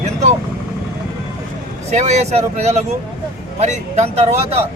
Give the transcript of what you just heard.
ఎంతో సేవ చేశారు ప్రజలకు. మరి దాని తర్వాత.